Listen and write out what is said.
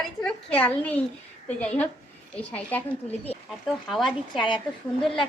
ছিল, খেয়াল নেই। তো যাই হোক, এই শাড়িটা এখন তুলে দিই। এত হাওয়া দিচ্ছে আর এত সুন্দর লাগছে।